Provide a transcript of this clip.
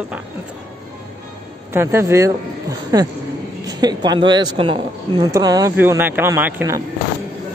Tanto. Tant'è vero che quando escono non trovano più neanche la macchina.